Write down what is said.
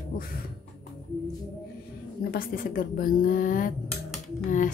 Ini pasti seger banget. Nah,